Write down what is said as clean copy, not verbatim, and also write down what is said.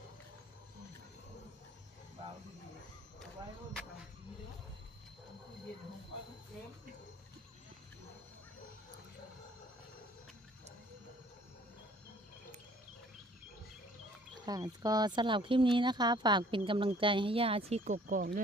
ค่ะ ก็สำหรับคลิปนี้นะคะ ฝากเป็นกำลังใจให้ย่าอาชีกกอกด้วย